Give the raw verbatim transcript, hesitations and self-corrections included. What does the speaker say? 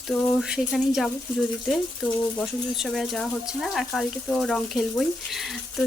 তো সেখানেই যাবো পুজো দিতে। তো বসন্ত উৎসবে আর যাওয়া হচ্ছে না, আর কালকে তো রং খেলবই। তো।